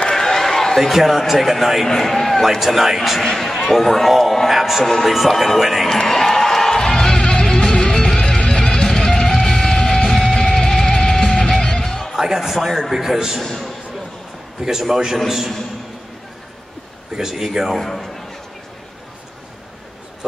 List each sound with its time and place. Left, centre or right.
0.1 s a sound: centre
0.7 s a man's voice: centre
2.4 s a man's voice: centre
3.2 s a man's voice: centre
4.5 s a sound: centre
4.8 s speech: centre
5.6 s a man's voice: centre
6.0 s music: centre
12.2 s speech: centre
13.4 s a man's voice: centre
14.6 s a man's voice: centre
17.1 s speech: centre
17.7 s a sound: centre